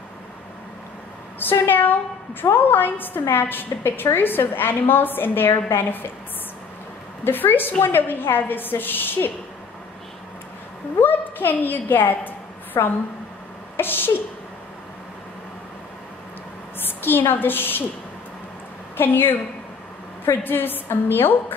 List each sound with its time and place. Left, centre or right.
1.4 s a woman's voice: left
7.2 s a woman's voice: left
11.0 s a woman's voice: left
13.7 s a woman's voice: left
16.8 s a woman's voice: left
18.9 s a woman's voice: left
20.4 s a woman's voice: left